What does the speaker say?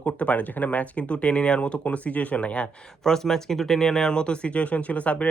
করতে পারে, যেখানে ম্যাচ কিন্তু টেনে নেওয়ার মতো কোনো সিচুয়েশন নাই। হ্যাঁ, ফার্স্ট ম্যাচ কিন্তু টেনে নেওয়ার মতো সিচুয়েশন ছিল সাব্বিরের।